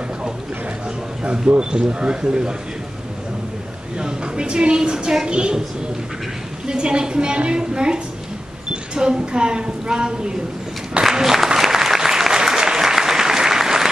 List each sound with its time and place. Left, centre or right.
1.2 s a woman's voice: right
4.0 s a woman's voice: right
6.7 s a woman's voice: right
11.1 s applause: centre